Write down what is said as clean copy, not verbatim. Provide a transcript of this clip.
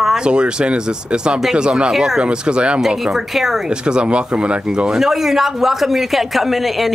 So what you're saying is it's not because I'm not welcome, it's because I am welcome. Thank you for caring. It's because I'm welcome and I can go in. No, you're not welcome. You can't come in